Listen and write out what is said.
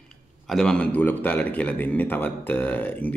අද මම දූල පුතාලට කියලා දෙන්නේ තවත්.